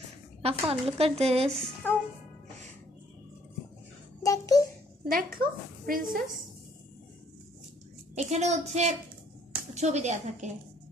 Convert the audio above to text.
Afan, look at this. দেখি। দেখো princess, এখানে হচ্ছে ছবি দেয়া থাকে।